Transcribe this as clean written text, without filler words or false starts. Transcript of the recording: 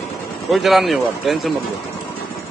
कोई चालान नहीं होगा, टेंशन मत लो।